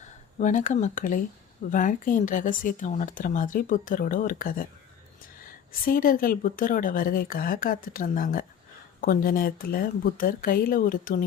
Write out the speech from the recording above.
வணக்கம் மக்களே. வாழ்க்கையின் ரகசியத்தை உணர்த்துற மாதிரி புத்தரோட ஒரு கதை. சீடர்கள் புத்தரோட வருகைக்காக காத்துட்டு இருந்தாங்க. கொஞ்ச நேரத்தில் புத்தர் கையில் ஒரு துணி.